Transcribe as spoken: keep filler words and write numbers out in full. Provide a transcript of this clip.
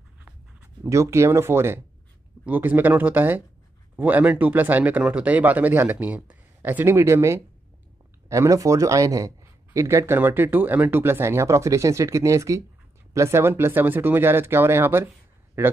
जो के M N O four है वो किस में कन्वर्ट होता है, वो M N two plus ion में कन्वर्ट होता है। ये बात हमें ध्यान रखनी है। एसिडिक मीडियम में M N O four जो आयन है it get converted to M N two plus ion. यहाँ पर ऑक्सीडेशन स्टेट कितनी है इसकी, plus seven, plus seven से टू में जा रहा है तो क्या हो रहा है यहाँ पर?